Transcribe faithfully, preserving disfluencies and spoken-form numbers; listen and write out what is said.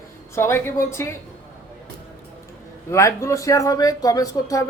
সবাইকে বলছি, লাইভগুলো শেয়ার হবে, কমেন্টস করতে হবে।